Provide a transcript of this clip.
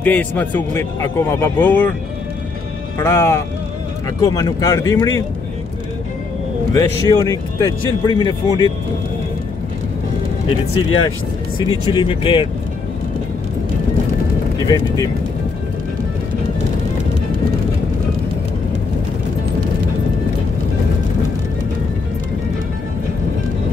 Ide i Smacukllit akoma pa borë, pra akoma nuk ka ardhur dimri. Dhe shihoni këtë gjelbërimin e fundit, i cili është si një qilim i blertë i vendit tim.